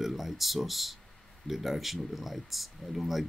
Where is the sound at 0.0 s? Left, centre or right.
Centre.